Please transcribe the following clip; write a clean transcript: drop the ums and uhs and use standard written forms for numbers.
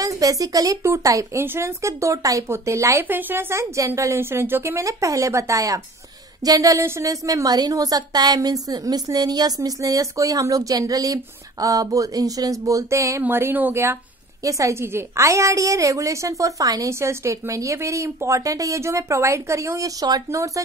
Basically two type, insurance के दो type होते हैं, life insurance and general insurance, जो कि मैंने पहले बताया। जनरल इंश्योरेंस में मरीन हो सकता है, मिसलेनियस को ही हम लोग जनरली इंश्योरेंस बोलते हैं, मरीन हो गया, ये सारी चीजें। IRDA regulation for financial statement, ये वेरी इंपॉर्टेंट है। ये जो मैं प्रोवाइड कर रही हूँ ये शॉर्ट नोट्स है।